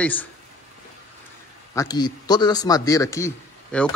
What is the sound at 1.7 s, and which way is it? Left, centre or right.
A man's voice, centre.